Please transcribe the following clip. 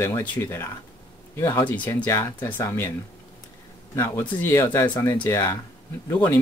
人会去的啦，因为好几千家在上面。那我自己也有在商店街啊。如果你。